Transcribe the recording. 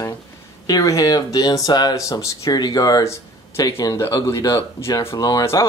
Here we have the inside of some security guards taking the uglied up Jennifer Lawrence. I